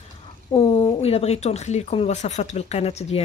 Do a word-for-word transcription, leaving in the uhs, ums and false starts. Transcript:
وإلا بغيتو نخلي لكم الوصفات بالقناة ديالي.